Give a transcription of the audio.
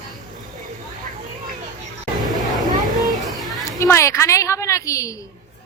ইমা, এখানেই হবে নাকি?